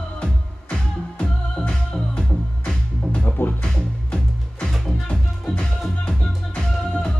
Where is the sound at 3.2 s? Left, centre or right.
Left.